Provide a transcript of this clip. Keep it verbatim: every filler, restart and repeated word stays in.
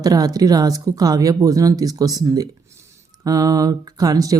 రాత్రి రాజుకు కావ్య భోజనం తీసుకొస్తుంది. కానిస్టేబుల్.